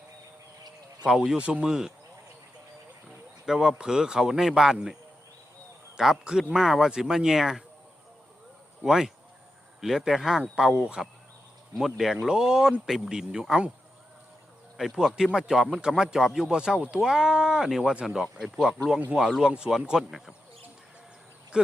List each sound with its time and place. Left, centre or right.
1.4 s speech: centre
3.4 s speech: centre
6.0 s speech: centre
8.8 s speech: centre
14.8 s speech: centre
21.5 s speech: centre